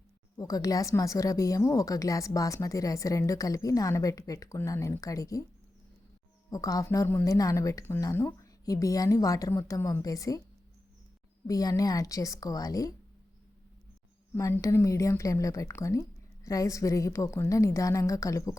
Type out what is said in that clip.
ఒక గ్లాస్ మసూరా బియ్యము, ఒక గ్లాస్ బాస్మతి రైస్ రెండు కలిపి నానబెట్టి పెట్టుకున్నాను నేను కడిగి. ఒక half an hour ముందే నానబెట్టుకున్నాను. ఈ బియ్యాన్ని వాటర్ మొత్తం పంపేసి బియ్యాన్ని యాడ్ చేసుకోవాలి. మంటని మీడియం ఫ్లేమ్లో పెట్టుకొని రైస్ విరిగిపోకుండా నిదానంగా కలుపుకొని.